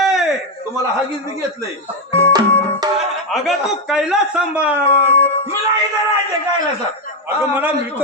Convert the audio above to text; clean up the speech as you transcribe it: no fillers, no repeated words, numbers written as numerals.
तुम्हाला हगीज बी घेतलंय. अगं, तू कैलास सांभाळ. मी नाही इथं राहायचं काय सर. अगं, मला.